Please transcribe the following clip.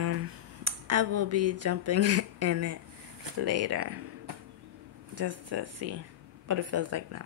I will be jumping in it later just to see what it feels like now.